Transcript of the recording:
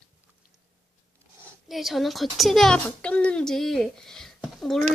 네, 저는 거치대가 바뀌었는지.